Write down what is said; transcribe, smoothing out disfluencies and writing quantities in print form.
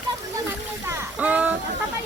어.